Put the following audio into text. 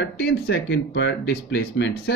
13 second पर displacement.